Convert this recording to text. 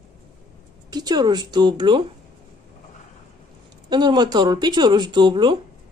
Picioruș dublu, în următorul picioruș dublu.